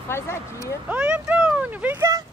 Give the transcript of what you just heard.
Faz a dia. Oi, Antônio, vem cá.